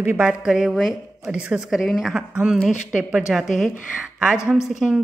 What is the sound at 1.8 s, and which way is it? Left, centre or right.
Speech, centre.